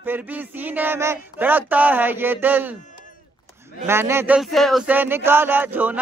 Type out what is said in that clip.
फिर भी सीने में धड़कता है ये दिल, मैंने दिल से उसे निकाला जो।